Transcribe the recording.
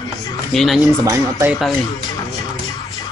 ថ្ងៃណាខ្ញុំសប្បាយខ្ញុំអត់ទេទៅទេ។